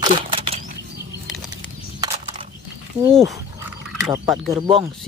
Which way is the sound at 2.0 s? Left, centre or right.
Centre.